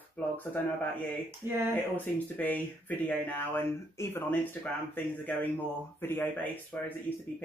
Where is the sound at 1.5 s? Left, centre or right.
Right.